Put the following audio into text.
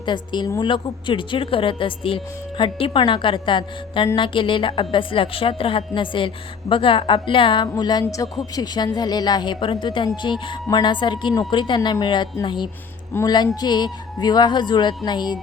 असतील, मुलं खूप चिडचिड करत असतील, हट्टीपणा करतात, त्यांना केलेला अभ्यास लक्षात राहत नसेल. बघा, आपल्या मुलांचं खूप शिक्षण झालेलं आहे, परंतु त्यांची मनासारखी नोकरी त्यांना मिळत नाही, मुलांचे विवाह जुळत नाही.